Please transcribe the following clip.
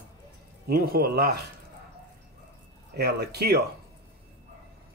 Enrolar ela aqui, ó.